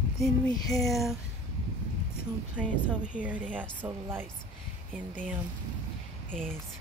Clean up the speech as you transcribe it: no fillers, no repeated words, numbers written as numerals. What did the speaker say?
Then we have some plants over here. They got solar lights in them as